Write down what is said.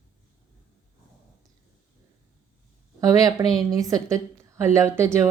હવે આપણે એને સતત હલાવતા જવા.